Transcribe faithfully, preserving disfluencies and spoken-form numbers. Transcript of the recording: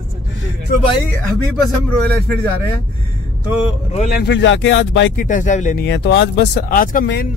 तो भाई अभी बस हम रॉयल एनफील्ड जा रहे हैं, तो रॉयल एनफील्ड जाके आज बाइक की टेस्ट ड्राइव लेनी है। तो आज बस आज का मेन।